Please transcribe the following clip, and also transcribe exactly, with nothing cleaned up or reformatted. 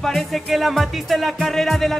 Parece que la matista en la carrera de la